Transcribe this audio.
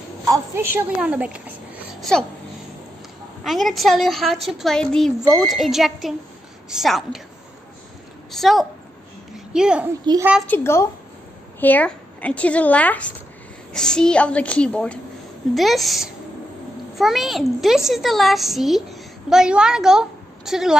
Officially on the bed, guys. So I'm gonna tell you how to play the vote ejecting sound. So you have to go here and to the last C of the keyboard. This, for me, this is the last C, but you want to go to the